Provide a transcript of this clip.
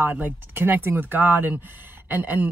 Like connecting with God and